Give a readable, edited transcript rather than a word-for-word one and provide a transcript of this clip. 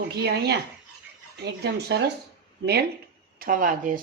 ઘી અહીંયા એકદમ સરસ મેલ્ટ થવા દેશું.